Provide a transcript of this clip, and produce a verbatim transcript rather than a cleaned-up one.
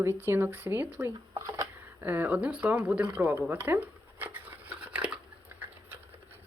Відтінок світлий. Одним словом, будемо пробувати.